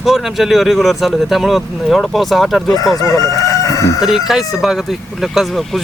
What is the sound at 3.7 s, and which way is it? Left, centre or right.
Chicken, left.